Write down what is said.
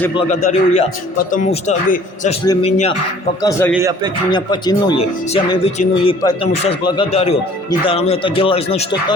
Благодарю я, потому что вы зашли меня, показали и опять меня потянули. Сами вытянули, поэтому сейчас благодарю. Недаром я это делаю, значит, что.